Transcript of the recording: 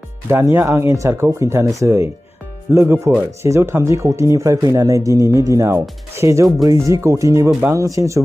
दानिया आं एन्सारखौ खिन्थानोसै। लोगोफोर, 130 कौटिनिफ्राय फैनानै दिनैनि दिनाव 140 कौटिनिबो बांसिन।